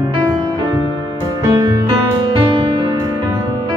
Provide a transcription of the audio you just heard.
(no speech)